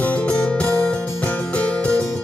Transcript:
(no speech)